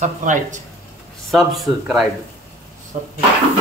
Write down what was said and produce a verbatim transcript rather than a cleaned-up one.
Subscribe. Subscribe.